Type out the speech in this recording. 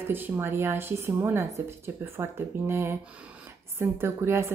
Cât și Maria și Simona se pricepe foarte bine. Sunt curioasă.